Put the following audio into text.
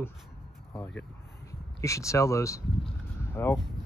I like it. You should sell those. Well,